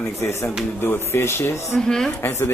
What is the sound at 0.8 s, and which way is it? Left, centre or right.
Speech, left.